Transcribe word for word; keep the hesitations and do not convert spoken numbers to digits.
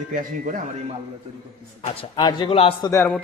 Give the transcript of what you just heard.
Packing করে আমরা এই মালগুলো তৈরি করতেছি। আচ্ছা, আর যেগুলো আস্ত দেওয়ার মতো।